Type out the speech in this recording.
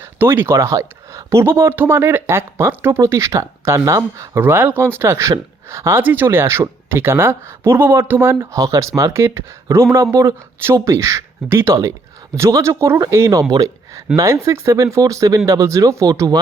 তৈরি করা হয়। পূর্ব বর্ধমানের একমাত্র প্রতিষ্ঠান, তার নাম রয়্যাল কনস্ট্রাকশন। আজই চলে আসুন। ঠিকানা পূর্ব Bardhaman hawkers market, room number 24, দ্বিতলে। যোগাযোগ করুন এই নম্বরে 9674700421।